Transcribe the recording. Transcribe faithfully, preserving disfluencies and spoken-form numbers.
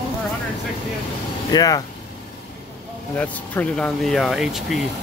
For one hundred sixty inches. Yeah. And that's printed on the uh, H P.